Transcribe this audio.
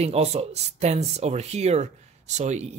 Also stands over here, so